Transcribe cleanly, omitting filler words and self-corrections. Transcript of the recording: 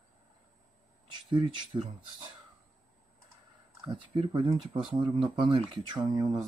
4,14. А теперь пойдемте посмотрим на панельки, что они у нас.